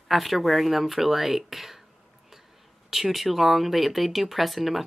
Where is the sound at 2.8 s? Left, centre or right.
Centre.